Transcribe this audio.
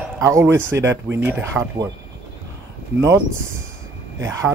I always say that we need hard work, not a hard.